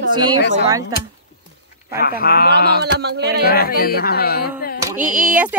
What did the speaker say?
Sí, falta. Falta más. Vamos a la manglera. Y este.